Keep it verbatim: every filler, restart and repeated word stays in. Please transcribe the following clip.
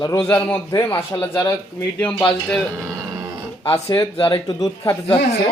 রোজার মধ্যে মাশাআল্লাহ যারা মিডিয়াম বাজেটের আছে, যারা একটু দুধ খাতে যাচ্ছে।